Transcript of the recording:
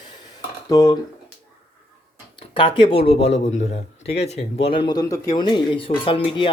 তো কাকে বলবো বলো বন্ধুরা, ঠিক আছে, বলার মতন তো কেউ নেই। এই সোশ্যাল মিডিয়া।